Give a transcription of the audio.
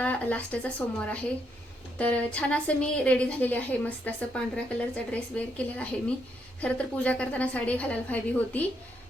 लास्टचा सोमवार आहे. तर छान असं मी रेडी झालेले आहे. मस्त असं पांढऱ्या कलरचा ड्रेस वेअर केलेला आहे मी. खरं तर पूजा करताना साडी घालायला हवी होती.